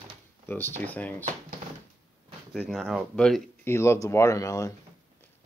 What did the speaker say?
Those two things did not help. But he loved the watermelon.